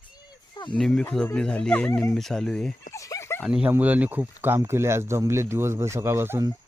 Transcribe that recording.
निम्मी खुरपणी झाली आहे, निम्मी चालू आहे. आणि ह्या मुलांनी खूप काम केले आज, दमले दिवसभर सकाळपासून.